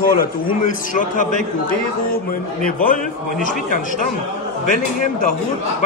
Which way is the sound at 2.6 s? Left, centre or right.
Left.